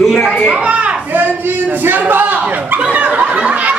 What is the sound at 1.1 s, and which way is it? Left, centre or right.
Speech, right.